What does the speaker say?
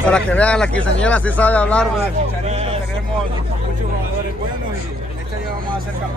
Para que vean, la quinceañera sí sabe hablar, ¿verdad? Chicharito, tenemos muchos jugadores buenos y este año vamos a ser campeones.